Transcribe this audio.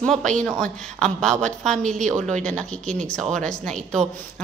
Mo, Panginoon, ang bawat family, O Lord, na nakikinig sa oras na ito.